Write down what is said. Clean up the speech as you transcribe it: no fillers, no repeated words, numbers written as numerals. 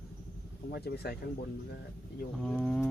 ผมว่าจะไปใส่ข้างบนมันก็โยง อ๋อ